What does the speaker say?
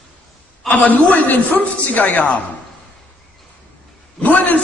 Aber nur in den 50er Jahren. Nur in den